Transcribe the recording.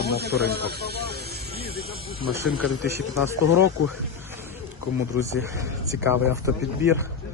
Авторинку. Машинка 2015 року. Кому, друзі, цікавий автопідбір.